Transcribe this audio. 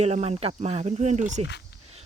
ยอรมันกลับมาเพื่อนๆดูสิ